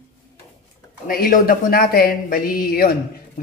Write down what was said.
Na-load na po natin. Bali, yun.